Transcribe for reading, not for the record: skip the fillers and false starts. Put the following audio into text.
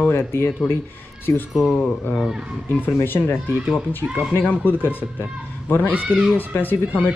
वो रहती है, थोड़ी सी उसको इंफॉर्मेशन रहती है कि वो अपने काम खुद कर सकता है, वरना इसके लिए स्पेसिफिक हमें।